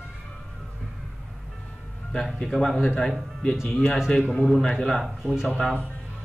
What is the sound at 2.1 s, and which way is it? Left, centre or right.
Speech, centre.